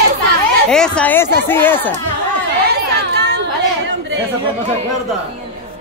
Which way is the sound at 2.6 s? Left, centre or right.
Right.